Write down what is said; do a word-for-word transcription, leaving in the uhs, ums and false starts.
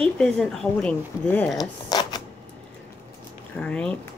Tape isn't holding this. All right.